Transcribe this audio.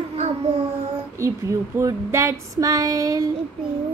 A ball. If you put that smile. If you